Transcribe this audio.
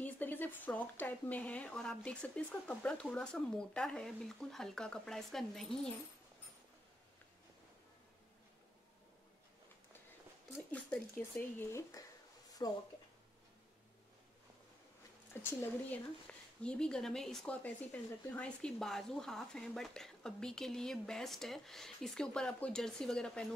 इस तरीके से फ्रॉक टाइप में है और आप देख सकते हैं इसका कपड़ा थोड़ा सा मोटा है, बिल्कुल हल्का कपड़ा इसका नहीं है। तो इस तरीके से ये एक फ्रॉक है, अच्छी लग रही है ना। ये भी गर्म है, इसको आप ऐसे ही पहन सकते हो। हाँ, इसकी बाजू हाफ है बट अभी के लिए बेस्ट है। इसके ऊपर आप कोई जर्सी वगैरह पहनो।